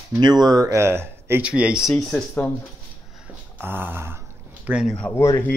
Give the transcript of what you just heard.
Newer HVAC system, brand new hot water heater.